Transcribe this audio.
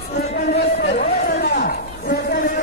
Second.